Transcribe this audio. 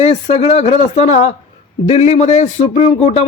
हे सगळं घडत असताना दिल्लीमध्ये सुप्रीम कोर्टामध्ये.